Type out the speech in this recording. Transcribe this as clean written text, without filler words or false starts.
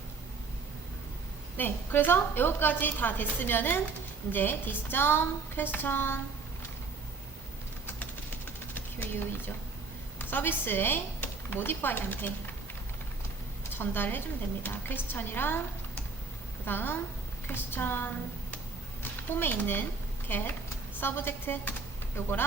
네, 그래서 여기까지 다 됐으면은 이제 this question queue죠. 서비스의 modify한테 전달을 해주면 됩니다. question이랑 그 다음 question form에 있는 get subject 요거랑.